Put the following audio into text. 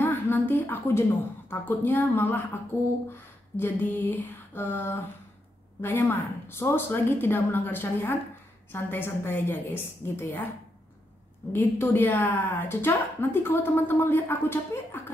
Nanti aku jenuh, takutnya malah aku jadi nggak nyaman. So selagi tidak melanggar syariat, santai-santai aja guys, gitu ya. Gitu dia. Cocok. Nanti kalau teman-teman lihat aku capek, akan.